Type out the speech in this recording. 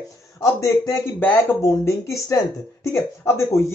अब देखते हैं कि बैक बॉन्डिंग की स्ट्रेंथ, ठीक है। अब देखो।